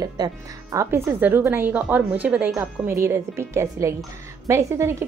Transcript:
लगता है। आप इसे ज़रूर बनाइएगा और मुझे बताइएगा आपको मेरी रेसिपी कैसी लगी। मैं इसी तरह की।